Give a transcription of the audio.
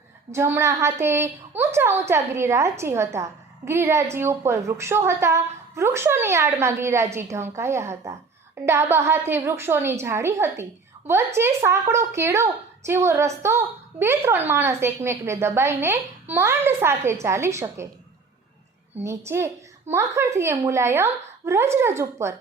જમણા હાથે ઊંચા ઊંચા ગિરિરાજજી હતા. ગિરિરાજજી ઉપર વૃક્ષો હતા. વૃક્ષોની આડમાં ગિરિરાજજી ઢંકાયા હતા. ડાબા હાથે વૃક્ષોની ઝાડી હતી. વચ્ચે સાંકડો કેડો જેવો રસ્તો, બે ત્રણ માણસ એકમેકને દબાઈને માંડ સાથે ચાલી શકે. નીચે માખણથી એ મુલાયમ વ્રજરજ ઉપર.